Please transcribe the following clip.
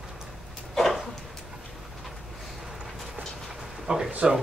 Okay, so.